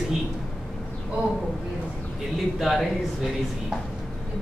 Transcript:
He? Oh, where is he? ಎಲ್ಲಿದ್ದಾರೆ is where is he.